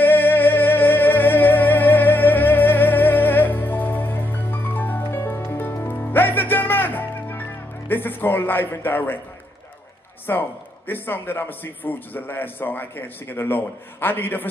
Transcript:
Ladies and gentlemen, this is called Live and Direct. So, this song that I'm gonna sing for you is the last song. I can't sing it alone. I need you to